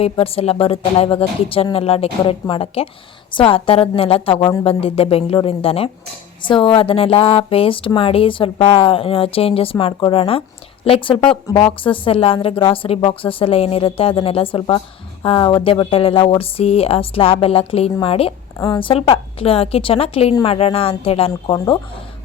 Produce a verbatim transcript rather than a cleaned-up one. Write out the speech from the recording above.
Papers ಎಲ್ಲ ಬರುತ್ತಲ್ಲ ಇವಾಗ ಕಿಚನ್ ಎಲ್ಲ ಡೆಕೋರೇಟ್ ಮಾಡೋಕ್ಕೆ, ಸೊ ಆ ಥರದ್ನೆಲ್ಲ ತೊಗೊಂಡು ಬಂದಿದ್ದೆ ಬೆಂಗಳೂರಿಂದನೇ. ಸೊ ಅದನ್ನೆಲ್ಲ ಪೇಸ್ಟ್ ಮಾಡಿ ಸ್ವಲ್ಪ ಚೇಂಜಸ್ ಮಾಡಿಕೊಡೋಣ. ಲೈಕ್ ಸ್ವಲ್ಪ ಬಾಕ್ಸಸ್ ಎಲ್ಲ, ಅಂದರೆ ಗ್ರಾಸರಿ ಬಾಕ್ಸಸ್ ಎಲ್ಲ ಏನಿರುತ್ತೆ ಅದನ್ನೆಲ್ಲ ಸ್ವಲ್ಪ ಒದ್ದೆ ಬಟ್ಟೆಲೆಲ್ಲ ಒರೆಸಿ, ಆ ಸ್ಲ್ಯಾಬ್ ಎಲ್ಲ ಕ್ಲೀನ್ ಮಾಡಿ, ಸ್ವಲ್ಪ ಕಿಚನ್ನ ಕ್ಲೀನ್ ಮಾಡೋಣ ಅಂತೇಳಿ ಅಂದ್ಕೊಂಡು.